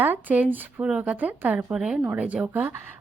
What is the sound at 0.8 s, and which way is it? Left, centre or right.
Speech, right.